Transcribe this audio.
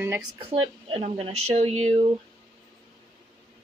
The next clip, and I'm going to show you.